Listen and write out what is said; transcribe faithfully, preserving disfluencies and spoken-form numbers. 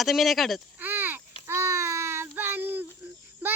आता मी नाही काढत. आ, आ, बा-.